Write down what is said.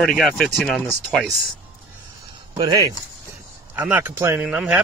Already got 15 on this twice. But hey, I'm not complaining. I'm happy.